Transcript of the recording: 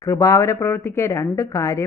കൃപാവര പ്രവൃത്തിക്ക് രണ്ട് കാര്യം.